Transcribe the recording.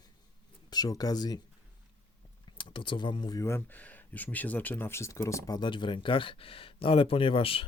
Przy okazji to, co Wam mówiłem, już mi się zaczyna wszystko rozpadać w rękach, no ale ponieważ